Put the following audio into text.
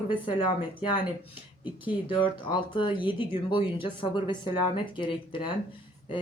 Ve selamet, yani 2, 4, 6, 7 gün boyunca sabır ve selamet gerektiren.